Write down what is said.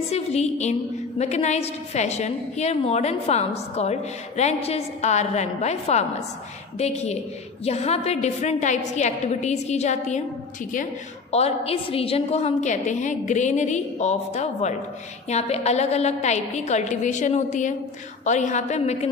Extensively in mechanized fashion. Here modern farms called ranches are run by farmers. देखिए यहाँ पे different types की activities की जाती हैं, ठीक है, और इस रीजन को हम कहते हैं granary of the world. यहाँ पे अलग अलग टाइप की कल्टीवेशन होती है और यहाँ पे।